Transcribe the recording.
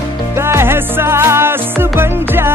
का एहसास बन जा।